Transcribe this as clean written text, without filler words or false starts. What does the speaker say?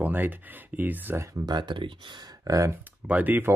8 is a battery. By default,